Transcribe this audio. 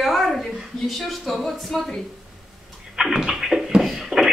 Пиар или еще что. Вот смотри.